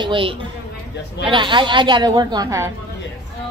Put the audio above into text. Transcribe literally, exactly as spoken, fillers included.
Wait. I got I, I gotta work on her.